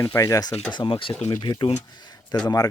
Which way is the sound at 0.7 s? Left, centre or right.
Left.